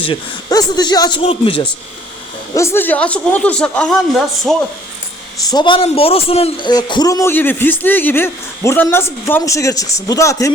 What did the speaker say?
Isıtıcıyı açık unutmayacağız. Isıtıcıyı açık unutursak ahanda sobanın borusunun kurumu gibi, pisliği gibi buradan nasıl pamuk şeker çıksın? Bu daha temiz.